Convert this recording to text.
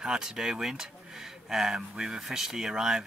How today went. We've officially arrived.